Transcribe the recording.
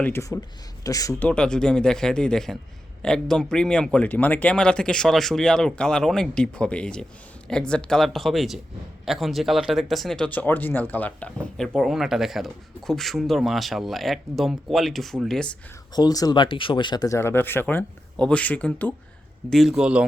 কোয়ালিটিফুল। এটা সুতোটা যদি আমি দেখাই দিই, দেখেন একদম প্রিমিয়াম কোয়ালিটি, মানে ক্যামেরা থেকে সরাসরি আরও কালার অনেক ডিপ হবে। এই যে এক্সাক্ট কালারটা হবে, এই যে এখন যে কালারটা দেখতেছেন এটা হচ্ছে অরিজিনাল কালারটা। এরপর ওনাটা দেখা দাও, খুব সুন্দর মাশাআল্লাহ, একদম কোয়ালিটিফুল dress. Wholesale batik শপের সাথে যারা ব্যবসা করেন অবশ্যই কিন্তু দীর্ঘ লং।